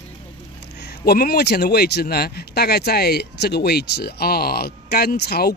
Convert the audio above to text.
我们目前的位置呢，大概在这个位置啊，甘草。